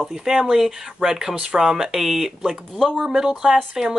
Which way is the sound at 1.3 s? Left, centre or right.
Right.